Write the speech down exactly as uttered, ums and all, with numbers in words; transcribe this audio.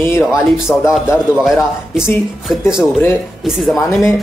मीर, गालिब, सौदा, दर्द वगैरह इसी खित्ते से उभरे। इसी ज़माने में।